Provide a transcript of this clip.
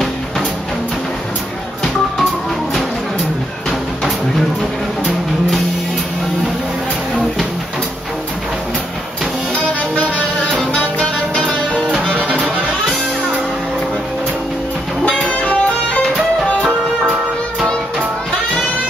(no speech)